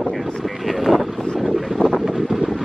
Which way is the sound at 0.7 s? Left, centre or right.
Centre.